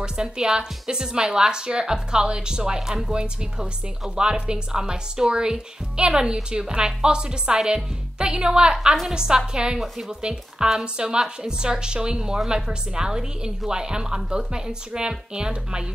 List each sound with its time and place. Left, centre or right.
0.0 s a woman's voice: centre
9.8 s a woman's voice: centre
10.2 s speech: right